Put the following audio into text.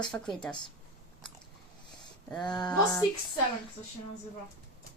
Los Vaquitas. Los Six Seven to się nazywa.